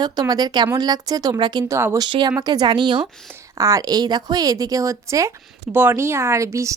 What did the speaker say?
তোমাদের কেমন লাগছে তোমরা কিন্তু অবশ্যই আমাকে জানিও। আর এই দেখো এদিকে হচ্ছে বনি আর বৃষ্টি।